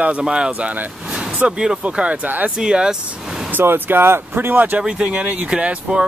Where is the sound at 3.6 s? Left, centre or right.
Right.